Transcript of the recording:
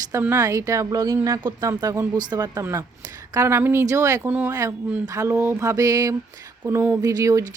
আসতাম না, এটা ব্লগিং না করতাম তখন বুঝতে পারতাম না। কারণ আমি নিজেও এখনও ভালোভাবে কোনো ভিডিও।